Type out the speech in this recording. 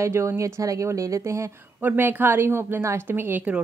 जो उन्हें अच्छा लगे वो ले लेते हैं। और मैं खा रही हूँ अपने नाश्ते में एक रोटी।